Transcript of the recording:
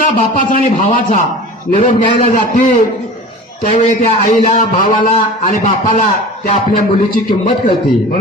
बापाचा आणि भावाचा निरोप घ्यायला जाते, त्यावेळी त्या आईला, भावाला आणि बापाला त्या आपल्या मुलीची किंमत कळते.